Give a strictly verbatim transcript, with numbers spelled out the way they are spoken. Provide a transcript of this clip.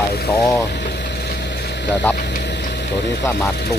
ต่อ ระดับ ตัวนี้สามารถลง